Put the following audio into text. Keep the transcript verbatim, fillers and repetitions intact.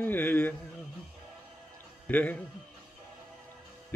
Yeah. Yeah.